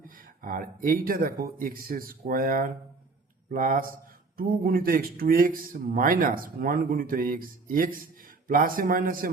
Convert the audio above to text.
আর এইটা দেখো, x square plus two গুণিত x two x minus one গুণিত এক্স এক্স, প্লাসে মাইনাসে।